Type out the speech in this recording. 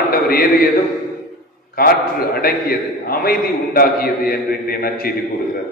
ஆண்டவர் ஏறியதும் காற்று அடங்கியது, அமைதி உண்டாகியது என்று இன்றைய நற்செய்தி கூறுகிறது.